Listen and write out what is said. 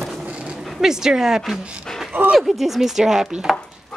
Mr. Happy. Look at this, Mr. Happy.